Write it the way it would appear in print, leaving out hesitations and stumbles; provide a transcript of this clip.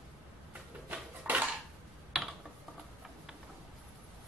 (no speech)